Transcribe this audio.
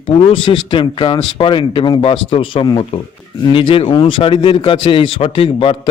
পুরো system transparent এবং বাস্তবসম্মত। নিজের অনুসারীদের কাছে এই সঠিক বার্তা।